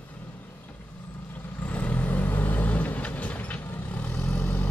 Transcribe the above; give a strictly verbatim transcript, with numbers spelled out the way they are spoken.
(no speech)